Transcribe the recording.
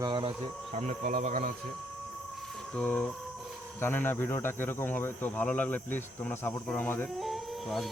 বাগান আছে, সামনে কলা বাগান আছে। তো জানি না ভিডিওটা কীরকম হবে, তো ভালো লাগলে প্লিজ তোমরা সাপোর্ট করো আমাদের। তো আজ।